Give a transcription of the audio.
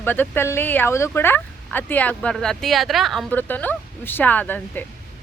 ಬದುಕಲ್ಲಿ ಯಾವುದು ಕೂಡ ಅತಿ ಆಗಬಾರ್ದು. ಅತಿ ಆದ್ರೆ ಅಮೃತನೂ ವಿಷ ಆದಂತೆ.